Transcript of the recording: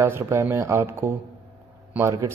50 रुपये में आपको मार्केट।